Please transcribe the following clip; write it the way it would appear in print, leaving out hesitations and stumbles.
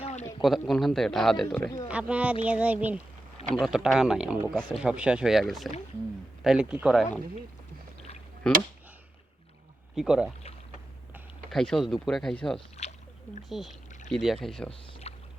কোনখান থেকে টাকা দে তোরে? আপনারা দিয়ে যাইবেন। আমরা তো টাকা নাই, আমগো কাছে সব শেষ হইয়া গেছে। তাইলে কি করা এখন? কি করা? খাইছস দুপুরে খাইছস? জি। কি দিয়া খাইছস?